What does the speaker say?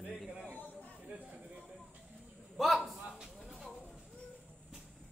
Box!